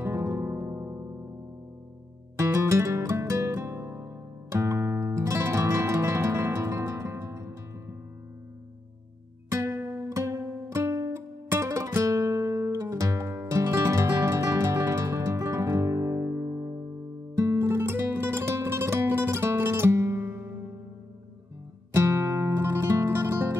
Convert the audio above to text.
(no speech)